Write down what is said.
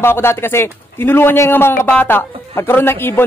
Ko dati kasi tinulungan niya yung mga bata magkaroon ng ibon.